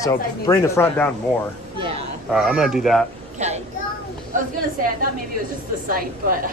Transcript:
So bring the front down more. Yeah. All right, I'm going to do that. Okay. I was going to say, I thought maybe it was just the site, but.